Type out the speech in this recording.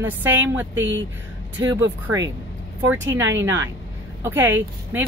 The same with the tube of cream, $14.99. Okay, maybe.